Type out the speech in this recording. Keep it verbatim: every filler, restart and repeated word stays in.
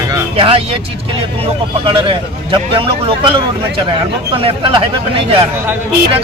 कि हाँ ये चीज़ के लिए तुम लोग को पकड़ रहे हैं, जबकि हम लोग लोकल रोड में चल रहे हैं, हम लोग तो नेशनल हाईवे पे नहीं जा रहे हैं।